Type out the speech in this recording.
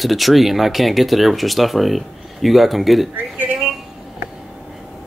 To the tree, and I can't get to there with your stuff right here. You gotta come get it. Are you kidding me?